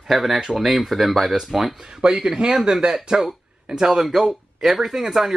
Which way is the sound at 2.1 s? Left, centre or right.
Centre.